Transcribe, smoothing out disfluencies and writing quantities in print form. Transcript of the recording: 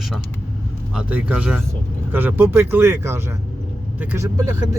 А той каже, попекли, каже. Ти каже, бляха, де.